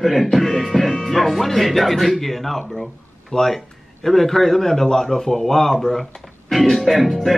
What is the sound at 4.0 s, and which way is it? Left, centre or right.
Speech, centre.